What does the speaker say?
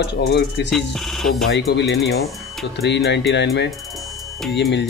अगर किसी को भाई को भी लेनी हो तो 399 में ये मिल।